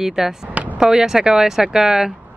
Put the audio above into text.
Pau ya se acaba de sacar.